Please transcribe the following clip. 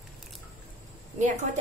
เนี่ยเขาจะ